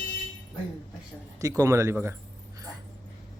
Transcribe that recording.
ती कोमल आली बघा.